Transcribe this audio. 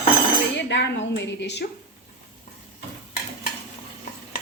હવે એ દાળમાં ઉમેરી દઈશું.